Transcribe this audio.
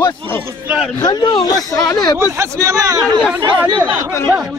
خلوه وسع عليه بس، حسبي الله وسع عليه.